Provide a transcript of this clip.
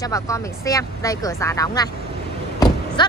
Cho bà con mình xem. Đây cửa giả đóng này. Rất